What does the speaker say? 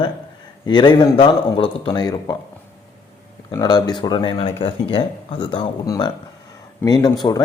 இறைவன் தான் உங்களுக்கு துணை இருப்பான். என்னடா இப்படி சொல்கிறேனே நினைக்காதீங்க, அதுதான் உண்மை. மீண்டும் சொல்கிறேன்.